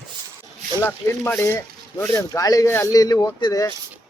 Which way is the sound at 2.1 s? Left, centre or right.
Left.